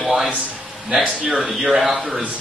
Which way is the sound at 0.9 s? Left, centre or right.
Centre.